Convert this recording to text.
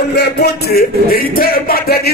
Lẹ bójé èyí tẹ́ ẹ bá dẹni.